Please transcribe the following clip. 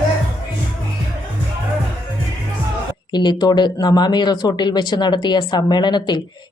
ഇല്ലിത്തോട് നമാമി റിസോർട്ടിൽ വെച്ച് നടത്തിയ സമ്മേളനത്തിൽ